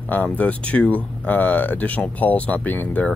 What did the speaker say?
Those two additional pawls not being in there.